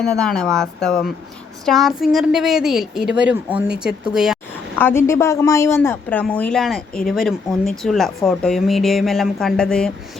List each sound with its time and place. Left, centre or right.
0.0 s speech: centre
4.8 s a woman's voice: centre